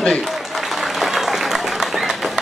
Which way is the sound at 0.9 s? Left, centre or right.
Centre.